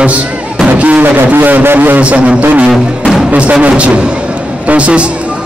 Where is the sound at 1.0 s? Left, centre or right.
Right.